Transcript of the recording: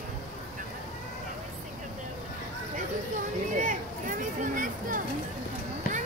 Esos son, mire, también son estos.